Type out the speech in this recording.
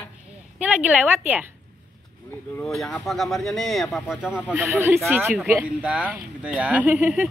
Ini lagi lewat ya? Beli dulu yang apa gambarnya nih? Apa pocong, apa gambar ikan, juga. Apa bintang gitu ya.